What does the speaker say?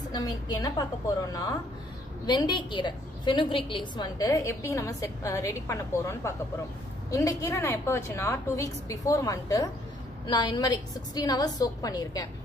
நம்ம இன்னைக்கு என்ன பார்க்க போறோம்னா வெந்தயக்கீரை ஃபெனுக்ரிக் லீவ்ஸ் வந்துட்டு எப்படி நம்ம ரெடி பண்ண போறோம்னு பார்க்க போறோம். இந்த கீரை நான் எப்போ வச்சேன்னா 2 வீக்ஸ் பிஃபோர் வந்துட்டு நான் இந்த மாதிரி 16 ஹவர்ஸ் சோக் பண்ணியிருக்கேன்.